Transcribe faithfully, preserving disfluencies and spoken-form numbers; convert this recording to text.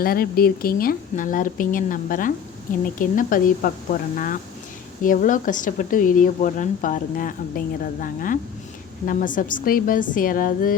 எல்லோரும் எப்படி இருக்கீங்க? நல்லா இருப்பீங்கன்னு நம்புகிறேன். இன்றைக்கி என்ன பதிவு பார்க்க போகிறேன்னா, எவ்வளோ கஷ்டப்பட்டு வீடியோ போடுறேன்னு பாருங்கள் அப்படிங்கிறது தாங்க. நம்ம சப்ஸ்கிரைபர்ஸ் யாராவது.